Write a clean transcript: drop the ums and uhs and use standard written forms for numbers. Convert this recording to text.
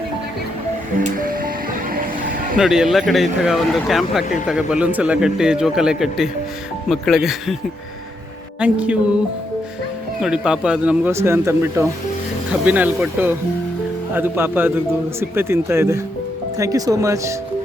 ನೋಡಿ, ಎಲ್ಲ ಕಡೆ ಈ ಥರ ಒಂದು ಕ್ಯಾಂಪ್ ಹಾಕಿರ್ತಾರೆ, ಬಲೂನ್ಸ್ ಎಲ್ಲ ಕಟ್ಟಿ, ಜೋಕಾಲಿ ಕಟ್ಟಿ ಮಕ್ಕಳಿಗೆ. Thank you. ನೋಡಿ, ಪಾಪ ಅದು ನಮಗೋಸ್ಕರ ಅಂತ ಅಂದ್ಬಿಟ್ಟು ಕಬ್ಬಿನಲ್ಲಿ ಕೊಟ್ಟು ಅದು ಪಾಪ ಅದ್ರದ್ದು ಸಿಪ್ಪೆ ತಿಂತಾ ಇದೆ. Thank you so much.